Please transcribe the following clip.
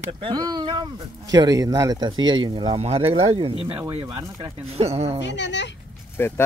No, hombre. Qué original esta silla, Junior. La vamos a arreglar, Junior. Y me la voy a llevar, ¿no crees que no? Sí, nene.